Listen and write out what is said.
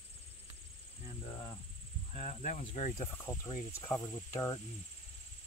And that one's very difficult to read. It's covered with dirt and